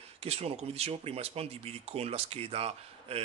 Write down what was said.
che sono, come dicevo prima, espandibili con la scheda.